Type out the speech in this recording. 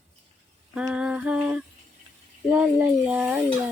আহা, লা লা লা লা।